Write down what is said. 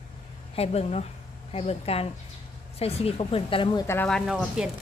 ໃຫ້ເບິ່ງເນາະ ໃຫ້ເບິ່ງການໃຊ້ຊີວິດຂອງເພິ່ນແຕ່ລະມື້ແຕ່ລະວັນເນາະ ວ່າປ່ຽນ.